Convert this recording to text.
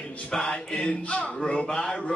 Inch by inch, row by row.